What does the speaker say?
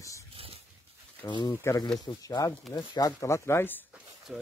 Então quero agradecer o Thiago, né? O Thiago tá lá atrás.